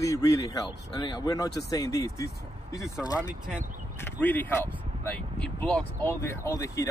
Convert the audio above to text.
Really, really helps. And we're not just saying this. This is ceramic tent, really helps. Like, it blocks all the heat.